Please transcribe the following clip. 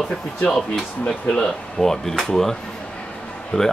Perfect picture of his macula. Wow, beautiful, huh? Very.